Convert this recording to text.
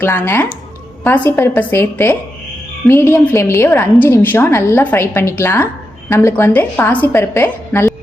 பாசிப்பருப்பை சேர்த்து மீடியம் ஃப்ளேம்லேயே ஒரு 5 நிமிஷம் நல்லா ஃப்ரை பண்ணிக்கலாம். நம்மளுக்கு வந்து பாசிப்பருப்பு நல்லா.